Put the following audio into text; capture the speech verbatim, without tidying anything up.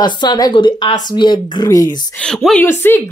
Understand? I go dey ask where Grace. When you see.